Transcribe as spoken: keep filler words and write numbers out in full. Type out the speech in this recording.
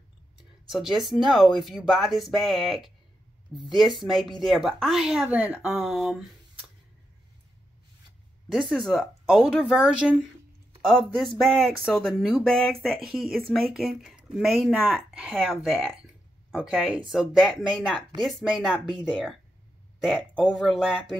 So just know if you buy this bag, this may be there. But I haven't, um, this is an older version of this bag. So the new bags that he is making may not have that. Okay, so that may not, this may not be there. That overlapping.